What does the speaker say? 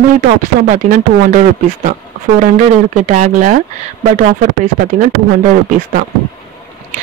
மாதிரி டாப்ஸ்லாம் பார்த்தீங்கன்னா 200 ருபீஸ் தான். 400 இருக்குது tackle, but offer price பார்த்தீங்கன்னா 200 ருபீஸ் தான்.